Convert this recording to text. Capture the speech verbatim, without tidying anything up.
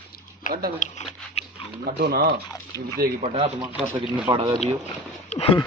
काटो ना, ये देख पटा तुम कब तक कितने पड़ा दियो।